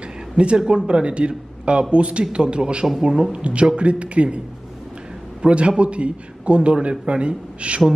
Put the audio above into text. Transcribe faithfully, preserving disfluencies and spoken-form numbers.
নিচের কোন প্রাণীটির পৌষ্টিকতন্ত্র অসম্পূর্ণ? যকৃৎ কৃমি। প্রজাপতি কোন ধরনের প্রাণী?